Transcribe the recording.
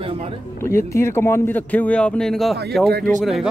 तो ये तीर कमान भी रखे हुए आपने, इनका क्या उपयोग रहेगा?